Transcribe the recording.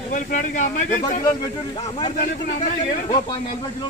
70 కిలోలు పెట్టు. ఓ 40 కిలోలు.